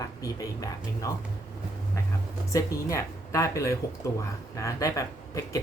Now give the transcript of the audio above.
รักดีไปอีกแบบหนึ่งเนาะ นะครับเซตนี้เนี่ยได้ไปเลย 6 ตัวนะได้แบบแพ็กเกจ